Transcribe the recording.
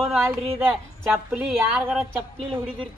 ಅಲ್ರಿ ಇದ ಚಪ್ಪಲಿ. ಯಾರ್ಗಾರ ಚಪ್ಪಲಿಲಿ ಹುಡಿದಿರ್ತೀರಿ.